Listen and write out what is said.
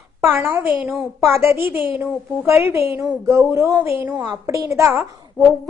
பணம் வேணும், பதவி வேணும், புகழ் வேணும், கௌரவம் வேணும் அப்படின்னு தான்.